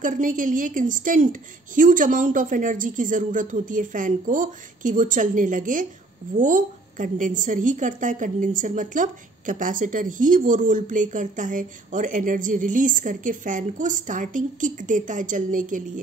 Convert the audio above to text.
करने के लिए एक instant huge amount of energy की ज़रूरत होती है फैन को कि वो चलने लगे, वो कंडेंसर ही करता है। कंडेंसर मतलब कैपेसिटर ही वो रोल प्ले करता है और एनर्जी रिलीज करके फैन को स्टार्टिंग किक देता है चलने के लिए।